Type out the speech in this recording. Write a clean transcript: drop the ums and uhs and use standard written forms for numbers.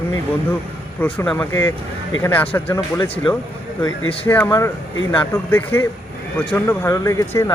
বন্ধু প্রসূন আমাকে এখানে আসার জন্য বলেছিল, তো এসে আমার এই নাটক দেখে প্রচণ্ড ভালো লেগেছে।